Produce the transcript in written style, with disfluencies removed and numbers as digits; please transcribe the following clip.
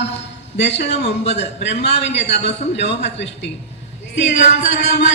ദശകം 9. ബ്രഹ്മാവിന്റെ തപസ്സും ലോകസൃഷ്ടിയും.